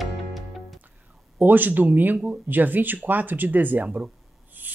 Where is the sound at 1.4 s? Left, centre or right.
Right.